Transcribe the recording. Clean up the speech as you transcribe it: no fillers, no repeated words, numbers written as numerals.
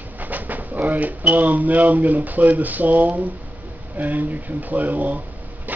Alright, now I'm going to play the song and you can play along.